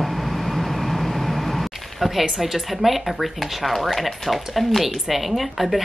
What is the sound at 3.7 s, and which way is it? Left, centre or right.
A woman's voice, centre.